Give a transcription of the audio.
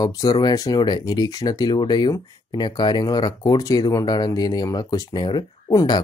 ഒബ്സർവേഷനിലൂടെ, നിരീക്ഷണത്തിലൂടെയും പിന്നെ കാര്യങ്ങൾ റെക്കോർഡ് ചെയ്തുകൊണ്ടാണ് എന്ത് ചെയ്യുന്നത്, നമ്മൾ ക്വസ്റ്റനെയർ ഉണ്ടാക്കുന്നത്.